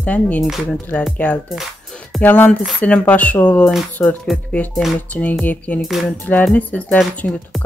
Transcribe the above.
Yeni görüntüler geldi. Yalan dizisinin başrol oyuncusu Gökberk Demirci'nin yepyeni görüntülerini sizler için YouTube.